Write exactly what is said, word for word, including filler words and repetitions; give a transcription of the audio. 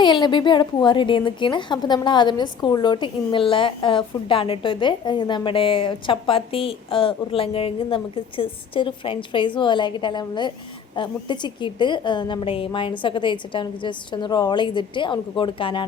Elna baby അവിടെ പോകാൻ ready ആയി നിൽക്കുകയാണ്. അപ്പോൾ നമ്മുടെ ആദ്യമേ സ്കൂളിലോട്ട് ഇന്നുള്ള ഫുഡാണ് കേട്ടോ ഇത്. നമ്മുടെ ചപ്പാത്തി, ഉരുളൻകിഴങ്ങ് നമുക്ക് ജസ്റ്റ് ഒരു ഫ്രഞ്ച് ഫ്രൈസ് പോലെ ആക്കിയിട്ടല്ല നമ്മൾ മുട്ട ചിക്കിയിട്ട് നമ്മുടെ മയണസൊക്കെ തേച്ചിട്ട് അവനക്ക് ജസ്റ്റ് ഒന്ന് റോൾ ചെയ്തിട്ട് അവനക്ക് കൊടുക്കാനാണ്.